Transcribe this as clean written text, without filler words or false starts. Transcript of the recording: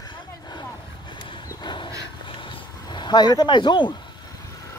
Ainda tem mais um?